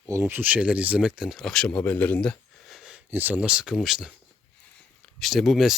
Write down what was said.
Olumsuz şeyler izlemekten akşam haberlerinde insanlar sıkılmıştı. İşte bu.